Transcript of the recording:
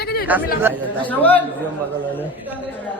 Museum बघायला आलो.